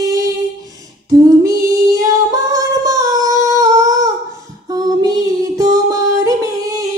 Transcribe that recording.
তুমি আমার মা, আমি তোমার মেয়ে।